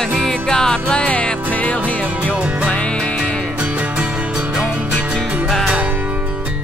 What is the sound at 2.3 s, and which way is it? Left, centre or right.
Music, centre.